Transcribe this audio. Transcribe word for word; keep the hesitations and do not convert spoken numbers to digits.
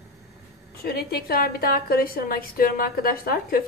Şöyle tekrar bir daha karıştırmak istiyorum arkadaşlar. Köfte.